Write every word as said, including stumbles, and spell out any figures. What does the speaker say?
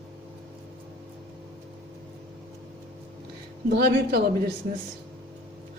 Daha büyük de alabilirsiniz.